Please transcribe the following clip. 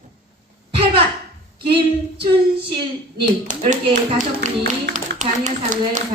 8번 김춘실님, 이렇게 다섯 분이 장려상을.